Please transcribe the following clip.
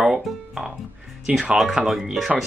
啊，经常看到你上。